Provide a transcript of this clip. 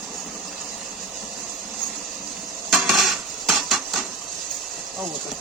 А вот.